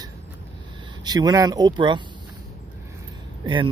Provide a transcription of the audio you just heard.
She went on Oprah and